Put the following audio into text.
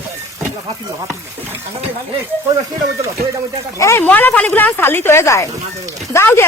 এই ময়লা পানিগুলো সালি হয়ে যায়। যাও।